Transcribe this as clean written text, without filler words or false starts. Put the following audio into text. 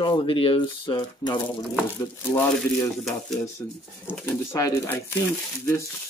All the videos, not all the videos, but a lot of videos about this, and decided I think this